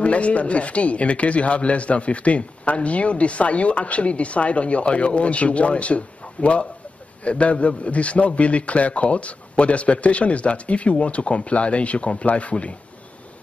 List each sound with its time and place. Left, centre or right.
0.0 s speech: left